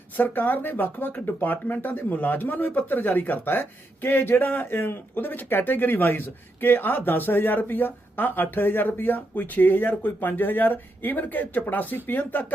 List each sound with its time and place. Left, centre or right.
0.2 s speech: left